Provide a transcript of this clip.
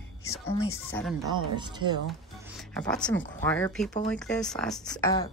He's only $7 too. I bought some choir people like this last